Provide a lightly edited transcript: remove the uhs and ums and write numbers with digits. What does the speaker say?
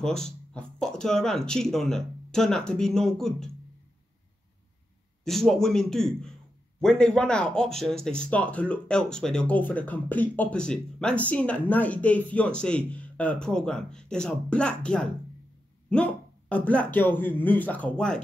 Cross, I fucked her around, cheated on her, turned out to be no good. This is what women do. When they run out of options, they start to look elsewhere. They'll go for the complete opposite. Man, seen that 90 Day Fiancé program. There's a black girl. Not a black girl who moves like a white